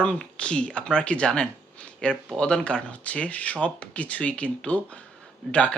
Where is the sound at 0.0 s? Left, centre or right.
Left.